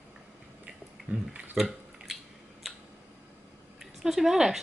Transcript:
It's good. It's not too bad actually.